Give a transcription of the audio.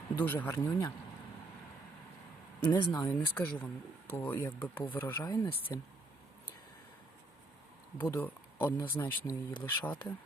Дуже гарнюня. Не знаю, не скажу вам якби по врожайності. Буду однозначно її лишати.